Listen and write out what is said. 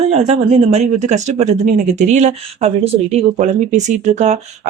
அதனாலதான் வந்து இந்த மாதிரி வந்து கஷ்டப்படுறதுன்னு எனக்கு தெரியல அப்படின்னு சொல்லிட்டு இவ புலம்பி பேசிட்டு இருக்கா.